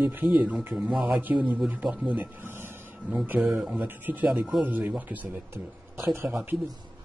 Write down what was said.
Prix et donc moins raqué au niveau du porte-monnaie. Donc on va tout de suite faire des courses, vous allez voir que ça va être très très rapide.